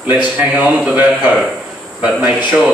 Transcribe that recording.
Let's hang on to that hope, but make sure.